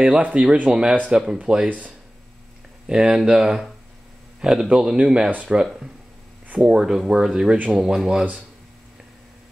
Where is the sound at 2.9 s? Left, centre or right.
Centre.